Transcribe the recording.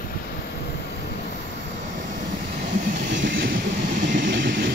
(no speech)